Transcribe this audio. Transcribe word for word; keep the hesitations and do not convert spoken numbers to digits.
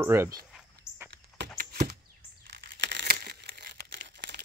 Ribs.